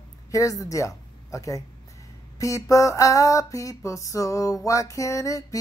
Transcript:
Here's the deal, okay? People are people, so why can't it be?